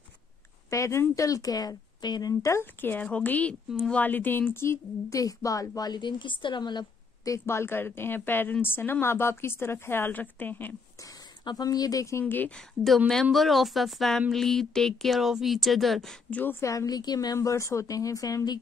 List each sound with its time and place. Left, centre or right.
0.7 s a woman's voice: left
2.6 s a woman's voice: left
5.1 s a woman's voice: left
7.2 s a woman's voice: left
11.4 s a woman's voice: left
12.3 s a woman's voice: left
12.5 s speech: centre
16.3 s a woman's voice: left
16.5 s a woman's voice: left
17.4 s a woman's voice: left